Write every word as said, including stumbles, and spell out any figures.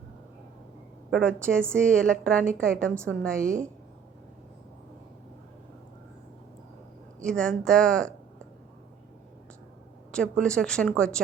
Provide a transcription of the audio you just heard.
ఇక్కడ వచ్చేసి electronic items ఉన్నాయి. ఇదంతా చెప్పుల సెక్షన్కి వచ్చాం.